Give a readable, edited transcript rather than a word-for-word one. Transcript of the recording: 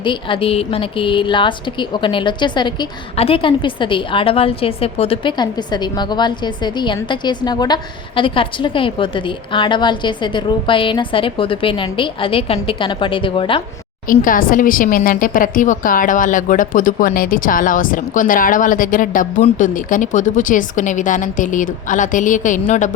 అది మనకి లాస్ట్కి ఒక నెల వచ్చేసరికి అదే కనిపిస్తుంది. ఆడవాళ్ళు చేసే పొదుపే కనిపిస్తుంది. మగవాళ్ళు చేసేది ఎంత చేసినా కూడా అది ఖర్చులకే అయిపోతుంది. ఆడవాళ్ళు చేసేది రూపాయి అయినా సరే పొదుపేనండి, అదే కంటికి కనపడేది కూడా. ఇంకా అసలు విషయం ఏంటంటే ప్రతి ఒక్క ఆడవాళ్ళకు కూడా పొదుపు అనేది చాలా అవసరం. కొందరు ఆడవాళ్ళ దగ్గర డబ్బు ఉంటుంది కానీ పొదుపు చేసుకునే విధానం తెలియదు. అలా తెలియక ఎన్నో డబ్బులు.